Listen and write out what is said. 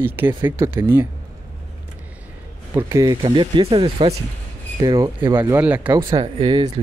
Y qué efecto tenía. Porque cambiar piezas es fácil, pero evaluar la causa es lo